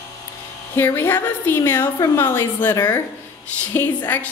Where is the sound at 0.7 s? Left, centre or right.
Left.